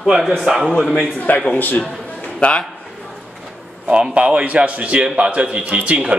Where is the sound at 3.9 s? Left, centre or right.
Right.